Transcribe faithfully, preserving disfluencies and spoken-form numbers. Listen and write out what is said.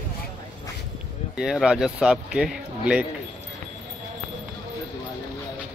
ये राजा साहब के ब्लैक।